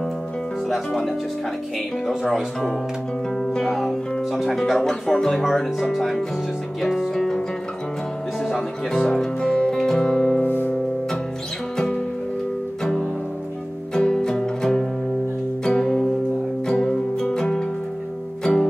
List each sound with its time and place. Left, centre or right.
0.7 s speech: centre
3.6 s speech: centre
6.8 s music: centre
8.5 s music: centre
10.4 s music: left
11.7 s music: centre
13.9 s music: centre